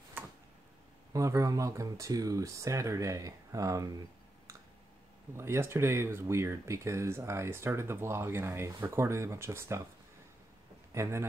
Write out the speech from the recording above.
Hello everyone, welcome to Saturday. Yesterday was weird because I started the vlog and I recorded a bunch of stuff, and then